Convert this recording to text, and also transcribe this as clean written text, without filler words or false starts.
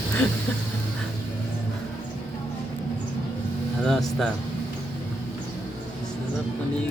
Ano, Star? Sarap maligo.